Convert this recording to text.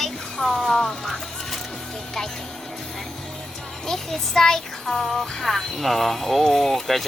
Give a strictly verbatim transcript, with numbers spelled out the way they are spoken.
คอมาใกล้ๆกันนะคะ นี่คือสร้อยคอค่ะ เหรอโอ้ใกล้จะ